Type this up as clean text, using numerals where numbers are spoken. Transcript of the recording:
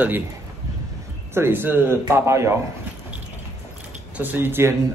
这里是881，这是一间。